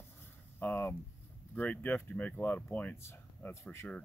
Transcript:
Great gift. You make a lot of points, that's for sure.